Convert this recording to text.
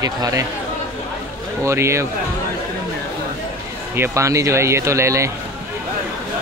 ये खा रहे हैं। और ये पानी जो है ये तो ले लें।